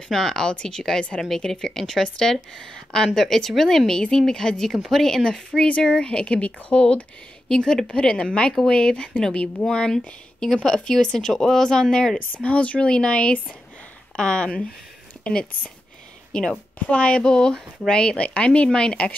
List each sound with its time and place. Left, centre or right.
0.1 s speech: centre
12.4 s speech: left
16.3 s a sound: centre
16.9 s speech: left